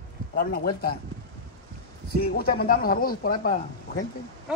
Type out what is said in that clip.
Dar una vuelta. Si gusta mandar los saludos por ahí para su gente.